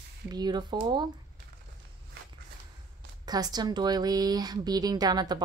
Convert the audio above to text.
Beautiful. Custom doily beading down at the